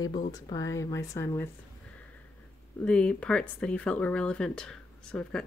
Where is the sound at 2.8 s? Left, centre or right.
Centre.